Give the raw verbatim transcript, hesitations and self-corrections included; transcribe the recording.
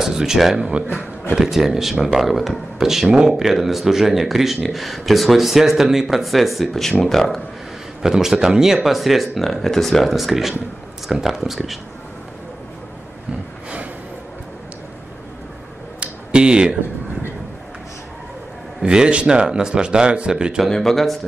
Изучаем вот этой теме Шримад Бхагаватам. Почему преданное служение Кришне происходят все остальные процессы? Почему так? Потому что там непосредственно это связано с Кришной, с контактом с Кришной. И вечно наслаждаются обретенными богатствами.